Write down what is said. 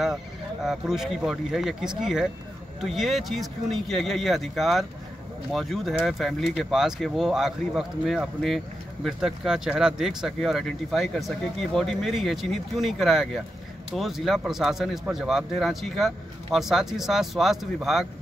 पुरुष की बॉडी है या किसकी है। तो ये चीज़ क्यों नहीं किया गया? ये अधिकार मौजूद है फैमिली के पास कि वो आखिरी वक्त में अपने मृतक का चेहरा देख सके और आइडेंटिफाई कर सके कि ये बॉडी मेरी है, चिन्हित क्यों नहीं कराया गया। तो ज़िला प्रशासन इस पर जवाब दे रांची का, और साथ ही साथ स्वास्थ्य विभाग।